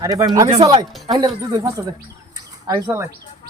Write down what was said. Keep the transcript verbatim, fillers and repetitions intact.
আরে ভাই। আমি চালাই, আইনারা দুজন ফার্স্ট। আমি চালাই।